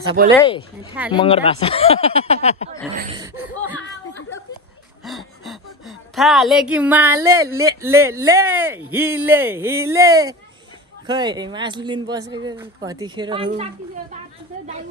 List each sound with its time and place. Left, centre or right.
0.1 s speech: right
0.4 s speech: centre
3.2 s speech: centre
5.0 s a woman's voice: centre